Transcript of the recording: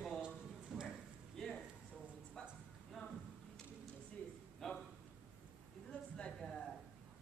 It's square. Yeah. So it's box. No. It's this. Nope. It looks like a.